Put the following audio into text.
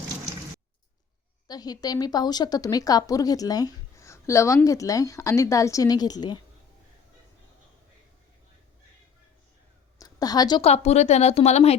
तर इथे मी पाहू शकता तुम्ही कापूर घेतला आहे, लवंग घेतलं आहे आणि दालचिनी घेतली आहे. तर हा जो कापूर आहे त्यांना तुम्हाला माहिती.